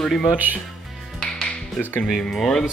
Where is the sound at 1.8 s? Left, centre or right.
Left.